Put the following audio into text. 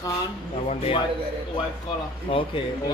That one there. White color. Okay.